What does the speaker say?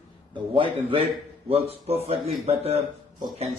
The white and red works perfectly better for cancer.